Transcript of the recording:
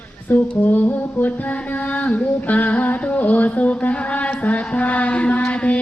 Sukho buddhānaṃ uppādo, sukhā saddhammadesanā,